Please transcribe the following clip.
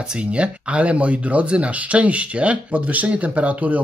Ale moi drodzy, na szczęście podwyższenie temperatury.